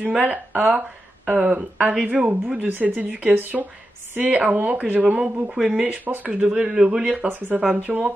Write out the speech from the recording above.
Du mal à arriver au bout de cette éducation. C'est un roman que j'ai vraiment beaucoup aimé. Je pense que je devrais le relire parce que ça fait un petit moment.